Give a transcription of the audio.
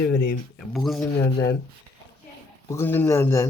Vereyim. Bugün günlerden.